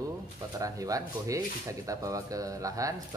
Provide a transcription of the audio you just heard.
Kotoran hewan, kohe, bisa kita bawa ke lahan.